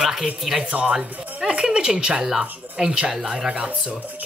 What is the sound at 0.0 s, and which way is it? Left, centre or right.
Speech, centre.